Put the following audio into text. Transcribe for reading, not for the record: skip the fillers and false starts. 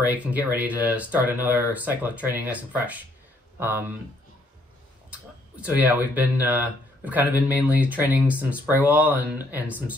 Break and get ready to start another cycle of training nice and fresh. So yeah, we've kind of been mainly training some SPRAY wall and some